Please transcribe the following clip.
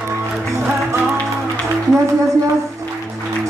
Yes.